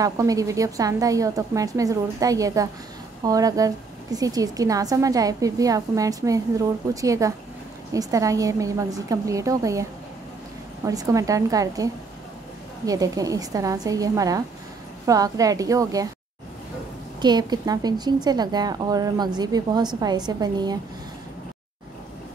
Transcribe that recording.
आपको मेरी वीडियो पसंद आई हो तो कमेंट्स में ज़रूर बताइएगा, और अगर किसी चीज़ की ना समझ आए फिर भी आप कमेंट्स में ज़रूर पूछिएगा। इस तरह ये मेरी मगज़ी कंप्लीट हो गई है और इसको मैं टर्न करके ये देखें इस तरह से ये हमारा फ्रॉक रेडी हो गया। केप कितना फिनिशिंग से लगा है और मगज़ी भी बहुत सफाई से बनी है।